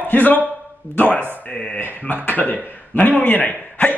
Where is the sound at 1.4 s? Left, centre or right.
Left.